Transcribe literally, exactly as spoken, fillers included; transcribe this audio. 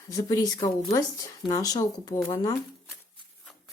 Запорізька область, наша окупована.